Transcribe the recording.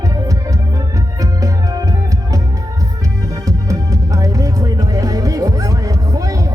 ไอ้นี่คุยหน่อยไอ้นี่คุยหน่อยคุย